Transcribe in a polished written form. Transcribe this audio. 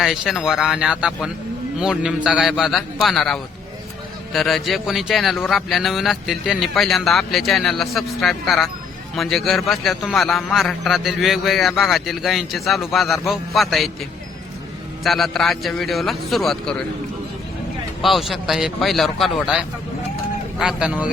आहे शनिवार आणि आता आपण मोडनिंबचा गाय बाजार पाहणार आहोत. तर जे कोणी चॅनलवर आपल्या नवीन असतील त्यांनी पहिल्यांदा आपल्या चॅनलला सबस्क्राईब करा, म्हणजे घर बसल्या तुम्हाला महाराष्ट्रातील वेगवेगळ्या भागातील गायींचे चालू बाजारभाव पाहता येतील. चला तर आजच्या व्हिडिओला सुरुवात करूया. पाहू शकता, हे पहिला कालवड आहे, कातन वगैरे.